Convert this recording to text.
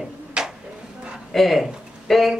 예, 백.